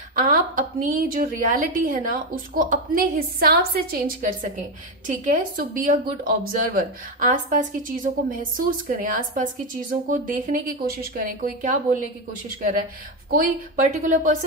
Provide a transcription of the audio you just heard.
आप अपनी जो रियलिटी है ना उसको अपने हिसाब से चेंज कर सकें, ठीक है। So be a good observer. आसपास की चीजों को महसूस करें, आसपास की चीजों को देखने की कोशिश करें, कोई क्या बोलने की कोशिश कर रहा है, कोई पर्टिकुलर पर्सन।